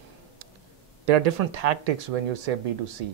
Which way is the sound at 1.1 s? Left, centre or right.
Right.